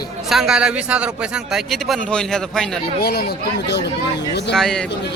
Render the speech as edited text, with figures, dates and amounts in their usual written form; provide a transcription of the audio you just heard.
सांगायला 20,000 रुपये सांगताय. कितीपर्यंत होईल ह्याचं फायनल? बोला ना तुम्ही तेवढं वजन. काय?